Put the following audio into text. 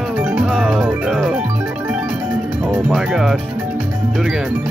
Oh, no. Oh my gosh. Do it again.